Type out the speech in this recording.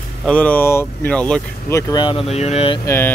A little, you know, look around on the unit.